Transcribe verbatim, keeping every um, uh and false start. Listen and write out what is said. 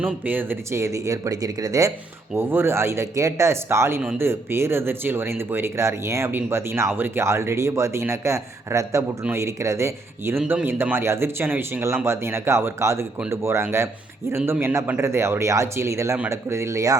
இன்னும் பேரதிர்ச்சியை இது ஏற்படுத்தியிருக்கிறது. ஒவ்வொரு இதை கேட்ட ஸ்டாலின் வந்து பேரதிர்ச்சியில் உறைந்து போயிருக்கிறார். ஏன் அப்படின்னு பார்த்தீங்கன்னா, அவருக்கு ஆல்ரெடியே பார்த்தீங்கன்னாக்கா ரத்த புற்றுநோய் இருக்கிறது. இருந்தும் இந்த மாதிரி அதிர்ச்சியான விஷயங்கள்லாம் பார்த்தீங்கன்னாக்கா அவர் காதுக்கு கொண்டு போகிறாங்க. இருந்தும் என்ன பண்ணுறது, அவருடைய ஆட்சியில் இதெல்லாம் நடக்கிறது இல்லையா?